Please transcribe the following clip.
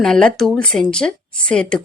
நல்லா தூள் செஞ்சு சேர்த்து.